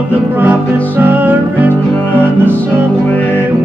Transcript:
The prophets are written on the subway.